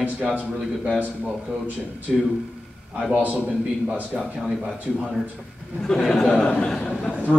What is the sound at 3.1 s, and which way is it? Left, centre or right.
A man's voice, right.